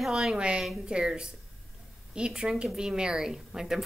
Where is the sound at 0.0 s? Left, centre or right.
Centre.